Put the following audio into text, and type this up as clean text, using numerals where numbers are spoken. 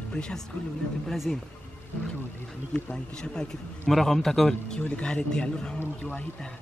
Precious kule ula present. Kiole, niki pai, kisha pai. Mura khom takol. Kiole gare te alu rahum kiwa hita.